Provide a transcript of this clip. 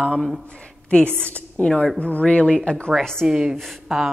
This, you know, really aggressive